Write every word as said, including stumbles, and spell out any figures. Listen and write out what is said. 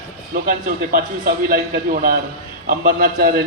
लोकांचे होते. पाचवी सहावी लाईन कधी होणार, अंबरनाथच्या.